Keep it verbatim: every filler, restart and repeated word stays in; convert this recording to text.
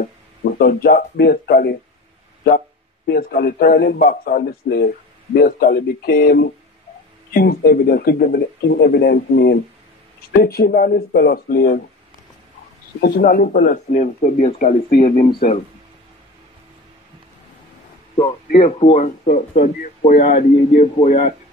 So Jack basically, Jack basically turning backs on the slave, basically became King's evidence. King, King evidence means snitching on his fellow slave, snitching on his fellow slave to basically save himself. So therefore, so, so therefore, you had, therefore, you had.